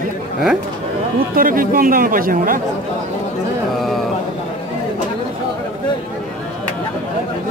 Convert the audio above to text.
হ্যাঁ, উত্তরে কি কম দামে পাইছি আমরা?